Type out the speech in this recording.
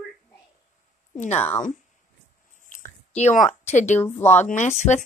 No. Do you want to do Vlogmas with